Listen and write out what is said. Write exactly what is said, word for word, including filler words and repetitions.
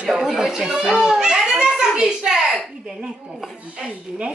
Oda teszem. Ne, ne, ne szakítsd el! Ide letesszük, így le.